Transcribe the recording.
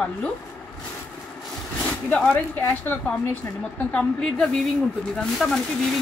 పళ్ళు. ఇది orange ash colour combination అండి. మొత్తం కంప్లీట్గా వీవింగ్ ఉంటుంది. ఇదంతా మనకి వీవింగ్.